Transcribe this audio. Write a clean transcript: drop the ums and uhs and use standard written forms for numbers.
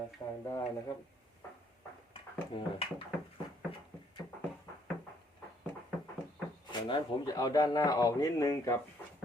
ข้างได้นะครับ จากนั้นผมจะเอาด้านหน้าออกนิดนึงกับ